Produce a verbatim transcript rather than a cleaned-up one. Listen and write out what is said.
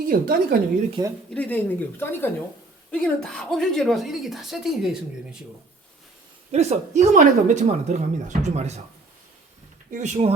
이게 없다니까요. 이렇게 이렇게 되어 있는 게 없다니까요. 여기는 다 옵션제로 와서 이렇게 다 세팅이 되어 있습니다. 이런 식으로. 그래서 이것만 해도 몇천만 원 들어갑니다. 솔직히 말해서. 이거 시공.